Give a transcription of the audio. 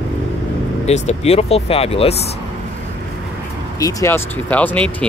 Is the beautiful, fabulous Etios 2018.